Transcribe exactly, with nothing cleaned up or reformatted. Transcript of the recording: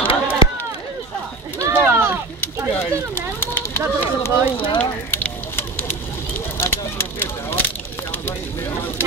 That doesn't surprise me.